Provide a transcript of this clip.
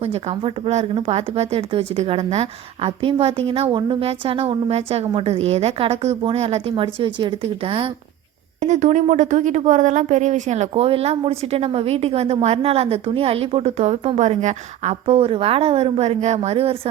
கொஞ்சம் கம்ஃபர்டபுளாக இருக்குன்னு பார்த்து பார்த்து எடுத்து வச்சுட்டு கிடந்தேன். அப்பயும் பார்த்தீங்கன்னா ஒன்று மேட்ச் ஆனால் ஒன்று மேட்ச் ஆக மாட்டேங்குது. ஏதோ கிடக்குது போன்னு எல்லாத்தையும் மடித்து வச்சு எடுத்துக்கிட்டேன். இந்த துணி மூட்டை தூக்கிட்டு போகிறதெல்லாம் பெரிய விஷயம் இல்லை. கோவில்லாம் முடிச்சுட்டு நம்ம வீட்டுக்கு வந்து மறுநாள் அந்த துணியை அள்ளி போட்டு துவைப்போம் பாருங்க. அப்போ ஒரு வாடை வரும் பாருங்க. மறு வருஷம்.